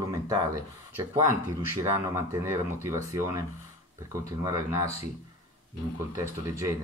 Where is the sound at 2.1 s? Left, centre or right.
Centre.